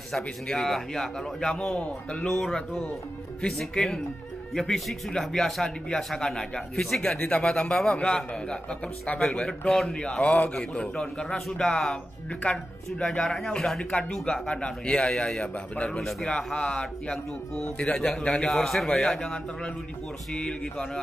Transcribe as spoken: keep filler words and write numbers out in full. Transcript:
Sapi sendiri, Pak. ya, Ya, kalau jamu telur atau fisik mungkin ya fisik sudah biasa dibiasakan aja gitu. Fisik nggak ditambah-tambah, Pak? Enggak, enggak, takut stabil, takut down ya. Oh, gitu. Down karena sudah dekat, sudah jaraknya udah dekat juga kan anunya. Iya, iya, iya, Bah, benar, Perlu benar. istirahat yang cukup. Tidak, jangan, jangan ya, diforsir, Pak ya. Ya, jangan terlalu diforsir gitu.